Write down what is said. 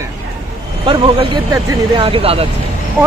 पर भोगल के इतने अच्छे नहीं थे, यहाँ के ज्यादा अच्छे।